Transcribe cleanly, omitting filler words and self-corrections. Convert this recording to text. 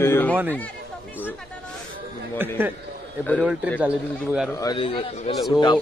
Good morning. Good morning. हे बरी trip झाली तुझी बघा. सो.